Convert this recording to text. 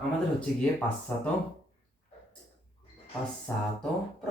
আমাদের হচ্ছে গিয়ে passato।